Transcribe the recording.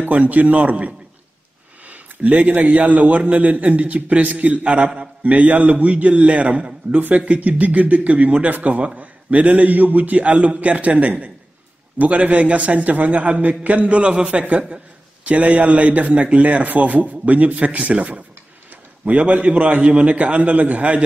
Nekkoon ci noor bi. Léegi nag Yàlla war na leen indi ci presqu'île arabe, mais Yàlla buy jël leeram du fekk ci digg dëkk bi mu def ko fa, mais da lay yóbbu ci àllub kerte ndeng. Bu ko defee nga sanc fa, nga xam ne kenn du la fa fekk. Ci la Yàllay def nag leer foofu ba ñëpp fekk si la fa. Mu yebal Ibrahima ne ko àndal ak Haajara.